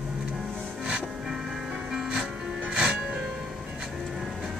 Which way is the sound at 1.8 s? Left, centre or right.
Centre.